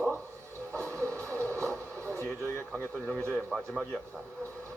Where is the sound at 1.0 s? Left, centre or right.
Right.